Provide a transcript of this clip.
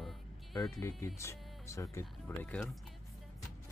Earth leakage circuit breaker.